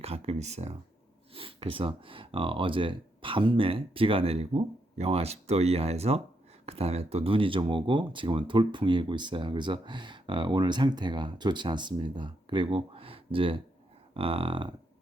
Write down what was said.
가끔 있어요. 그래서 어제 밤에 비가 내리고 영하 10도 이하에서 그 다음에 또 눈이 좀 오고 지금은 돌풍이 일고 있어요. 그래서 오늘 상태가 좋지 않습니다. 그리고 이제